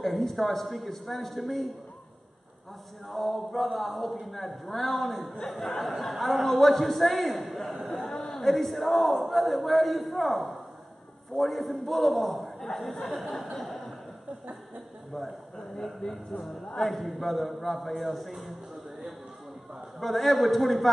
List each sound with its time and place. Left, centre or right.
0.0 s speech: centre
3.1 s speech: centre
8.1 s a sound: left
8.4 s speech: centre
13.0 s a sound: centre
15.2 s speech: centre
15.5 s speech: centre
16.8 s speech: centre
20.0 s speech: centre